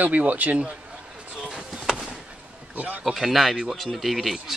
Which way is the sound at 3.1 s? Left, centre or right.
Centre.